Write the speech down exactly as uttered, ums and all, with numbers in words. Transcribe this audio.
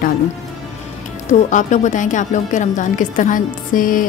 डालूँ। तो आप लोग बताएं कि आप लोगों के रमज़ान किस तरह से।